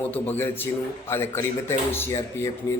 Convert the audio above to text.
હતું ભગીરથસિંહનું, આજે કરી બતાવ્યું સીઆરપીએફની.